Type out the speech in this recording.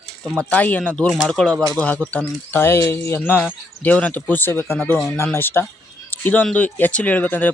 ತಮ್ಮ ತಾಯಿಯನ್ನು ದೂರ ಮಾಡ್ಕೊಳ್ಳಬಾರದು ಹಾಗೂ ತನ್ನ ತಾಯಿಯನ್ನು ದೇವರಂತೆ ಪೂಜಿಸಬೇಕನ್ನೋದು ನನ್ನ ಇಷ್ಟ. ಇದೊಂದು ಆ್ಯಕ್ಚುಲಿ ಹೇಳ್ಬೇಕಂದ್ರೆ.